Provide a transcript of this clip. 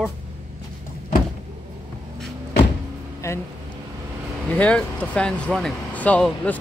And you hear the fans running. So let's